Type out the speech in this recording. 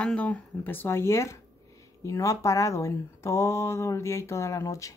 Empezó ayer y no ha parado en todo el día y toda la noche.